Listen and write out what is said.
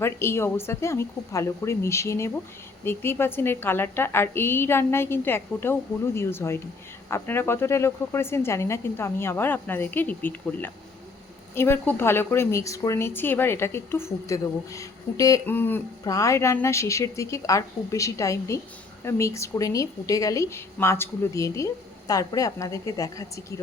এবার এই অবস্থাতে আমি খুব ভালো করে মিশিয়ে নেব। দেখতেই পাচ্ছেন এর কালারটা। আর এই রান্নায় কিন্তু এক ফোঁটাও হলুদ ইউজ হয়নি। আপনারা কতটা লক্ষ্য করেছেন জানি না, কিন্তু আমি আবার আপনাদেরকে রিপিট করলাম। এবার খুব ভালো করে মিক্স করে নিচ্ছি। এবার এটাকে একটু ফুটতে দেবো। ফুটে প্রায় রান্না শেষের দিকে, আর খুব বেশি টাইম নেই। মিক্স করে নিয়ে ফুটে গেলেই মাছগুলো দিয়ে দিয়ে তারপরে আপনাদেরকে দেখাচ্ছি কী।